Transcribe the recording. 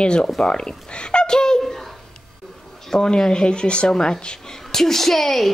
Bonnie. Okay. Bonnie, I hate you so much. Touche!